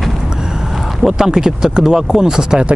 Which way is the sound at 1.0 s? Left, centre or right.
Centre.